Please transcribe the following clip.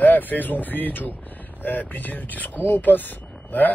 Né, fez um vídeo pedindo desculpas, né?